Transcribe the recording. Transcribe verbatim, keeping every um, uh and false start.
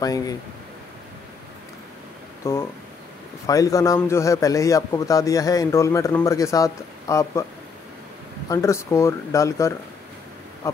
पाएंगे। तो फाइल का नाम जो है पहले ही आपको बता दिया है। इनरोलमेंट नंबर के साथ आप अंडरस्कोर डालकर।